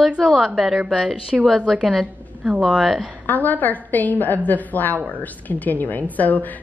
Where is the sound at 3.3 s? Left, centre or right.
Left.